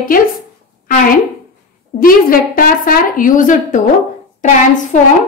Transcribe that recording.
Vehicles, and these vectors are used to transform.